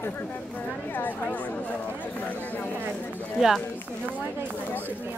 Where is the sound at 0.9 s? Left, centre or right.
Left.